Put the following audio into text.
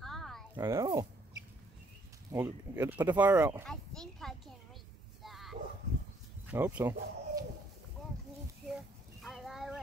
High. I know. We'll put the fire out. I think I can reach that. I hope so. Yes, me too.